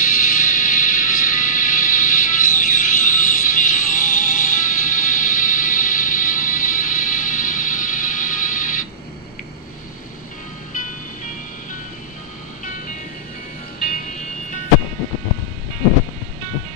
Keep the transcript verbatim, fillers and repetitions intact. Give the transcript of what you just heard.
How you love me, Lord.